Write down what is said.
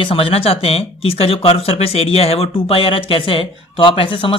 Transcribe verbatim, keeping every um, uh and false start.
ये समझना चाहते हैं कि इसका जो curve surface area है वो to pi R H कैसे है, तो आप ऐसे समझ।